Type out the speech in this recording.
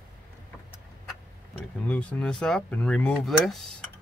We can loosen this up and remove this.